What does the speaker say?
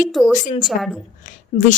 తోసించాడు.